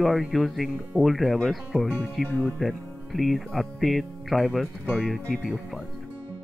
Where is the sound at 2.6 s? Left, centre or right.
Centre.